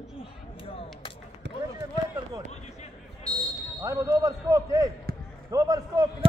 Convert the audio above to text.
Kreći na centar gore. Ajmo, dobar skok, ej! Dobar skok.